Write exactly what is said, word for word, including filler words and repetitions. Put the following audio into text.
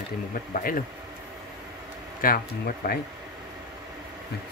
Thì một mét bảy luôn, cao một mét bảy.